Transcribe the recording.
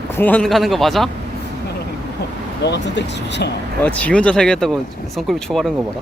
공원 가는 거 맞아? 너가 선택지 주잖아. 아, 지 혼자 살겠다고 선크림 쳐바른 거 봐라.